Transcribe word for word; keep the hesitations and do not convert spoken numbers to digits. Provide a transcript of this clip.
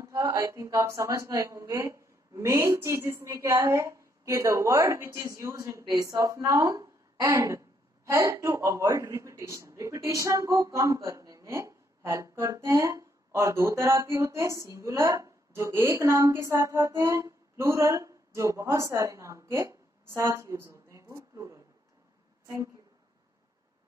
था, I think आप समझ गए होंगे। मेन चीज इसमें क्या है कि the word which is used in place of noun and help to avoid repetition, repetition को कम करने में हेल्प करते हैं। और दो तरह के होते हैं, सिंगुलर जो एक नाम के साथ आते हैं, प्लूरल जो बहुत सारे नाम के साथ यूज होते हैं वो प्लूरल होते हैं। Thank you.